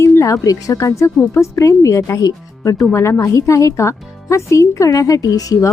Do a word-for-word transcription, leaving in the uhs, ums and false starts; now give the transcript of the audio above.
सीनला प्रेक्षकांचं खूपच प्रेम मिळत आहे. पण तुम्हाला माहित आहे का, हा सीन करण्यासाठी शिवा.